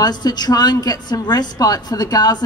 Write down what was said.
To try and get some respite for the Gaza.